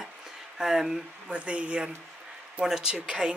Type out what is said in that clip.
With the one or two cane.